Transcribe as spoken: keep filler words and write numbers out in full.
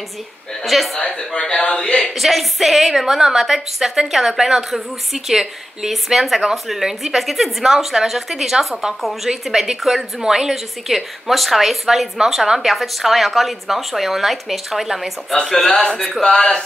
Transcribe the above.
Mais dans Je ta tête, c'est pas un calendrier. Je le sais, mais moi dans ma tête, je suis certaine qu'il y en a plein d'entre vous aussi que les semaines, ça commence le lundi. Parce que tu sais, dimanche, la majorité des gens sont en congé, tu sais, ben d'école du moins, là. Je sais que moi, je travaillais souvent les dimanches avant, puis en fait, je travaille encore les dimanches, soyons honnêtes, mais je travaille de la maison. Dans ce cas-là, ce n'est pas la